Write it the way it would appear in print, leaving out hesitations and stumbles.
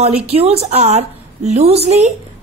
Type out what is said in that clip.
Molecules are loosely